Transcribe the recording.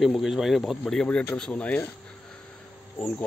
मुकेश भाई ने बहुत बढ़िया बढ़िया ट्रिप्स बनाए हैं, उनको।